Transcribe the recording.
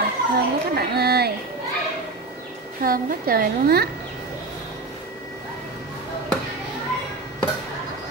Thơm quá các bạn ơi. Thơm quá trời luôn á.